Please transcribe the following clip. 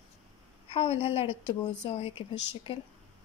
حاول هلا رتبه وزعه هيك بهالشكل.